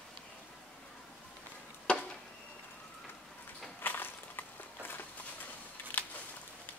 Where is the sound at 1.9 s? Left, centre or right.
Centre.